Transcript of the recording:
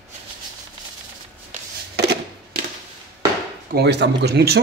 Como veis, tampoco es mucho.